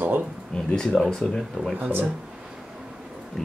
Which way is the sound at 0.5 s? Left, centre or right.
Centre.